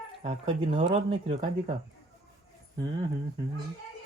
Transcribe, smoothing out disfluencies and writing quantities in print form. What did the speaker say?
આખો દી નવરો જ નથી રહ્યો કાદી કા. હમ હમ હમ.